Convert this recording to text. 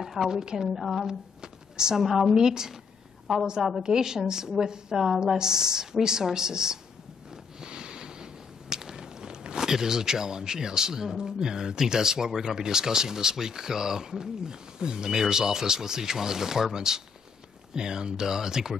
How we can somehow meet all those obligations with less resources. It is a challenge, yes. And I think that's what we're going to be discussing this week in the mayor's office with each one of the departments. And I think we're